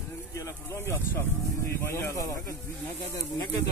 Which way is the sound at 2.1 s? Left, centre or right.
Left.